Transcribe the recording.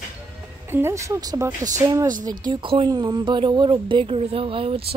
And this looks about the same as the DuQuoin one, but a little bigger though, I would say.